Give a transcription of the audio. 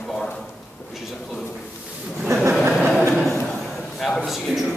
car, which is a clue. Happened to see a troop.